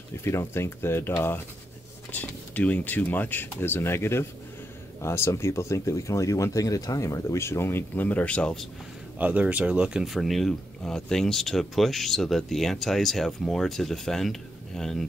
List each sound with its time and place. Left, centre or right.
0.2 s speech: left; by 8.6 s centre
9.2 s speech: centre